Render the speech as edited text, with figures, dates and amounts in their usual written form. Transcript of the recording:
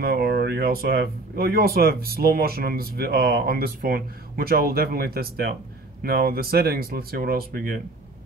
Or you also have slow motion on this phone, which I will definitely test out. Now the settings, let's see what else we get.